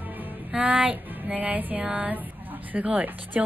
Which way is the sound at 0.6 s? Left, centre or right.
Right.